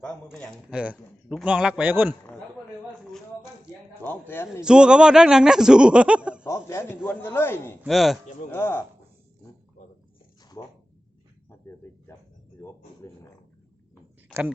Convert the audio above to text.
ฟังมึงเป็นหยัง เออ ลูกน้องลักไปจักคน 200,000 นี่ สู้ก็เว้าดังๆ นะ สู้ 200,000 นี่ดวลกันเลยนี่ เออ เออ บ่ มาเจอไปจับยกเลยมัน คัน